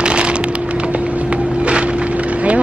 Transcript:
Ayaw.